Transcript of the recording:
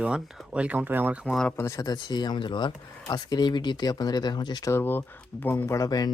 Welcome to আমার খামার। আপনাদের সাথে আছি আমি দেলোয়ার। আজকের এই ভিডিওতে আপনাদেরকে দেখানোর চেষ্টা করব বংপাড়া।